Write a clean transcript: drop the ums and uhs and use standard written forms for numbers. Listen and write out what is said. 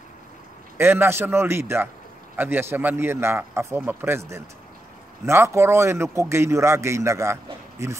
E national leader athiĩ acemanie na a former president, na akorwo ĩ nĩ kũngeini ũrangeinaga in.